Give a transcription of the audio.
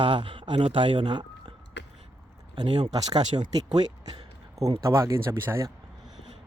Ano tayo na ano yung kaskas, yung tikwi kung tawagin sa Bisaya.